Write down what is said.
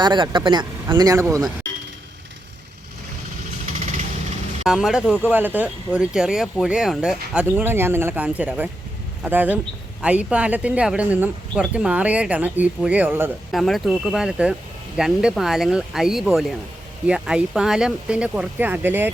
കട്ടപ്പന അങ്ങനെയാണ് പോകുന്നത്. നമ്മുടെ തൂക്കുപാലത്ത് ഒരു ചെറിയ പുഴയുണ്ട്, അതും കൂടെ ഞാൻ നിങ്ങളെ കാണിച്ചു തരാവേ. അതായത് ഐപ്പാലത്തിന്റെ അവിടെ നിന്നും കുറച്ച് മാറിയായിട്ടാണ് ഈ പുഴയുള്ളത്. നമ്മുടെ തൂക്കുപാലത്ത് രണ്ട് പാലങ്ങൾ ഐ പോലെയാണ്. ഈ ഐപ്പാലത്തിന്റെ കുറച്ച് അകലെ.